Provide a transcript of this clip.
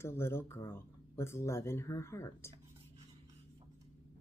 The little girl with love in her heart.